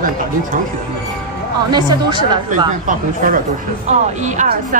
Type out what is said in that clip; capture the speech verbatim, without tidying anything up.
打进墙体的地方。哦，那些都是的，是吧？对，你看画红圈的都是。哦，一二三。